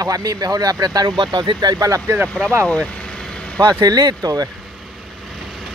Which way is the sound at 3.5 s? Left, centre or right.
Right.